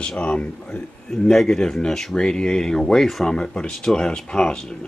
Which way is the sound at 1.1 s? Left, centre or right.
Centre.